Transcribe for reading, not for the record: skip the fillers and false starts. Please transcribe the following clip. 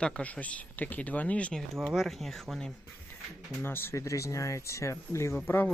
Також ось такі два нижніх, два верхніх, вони у нас відрізняються ліво-право.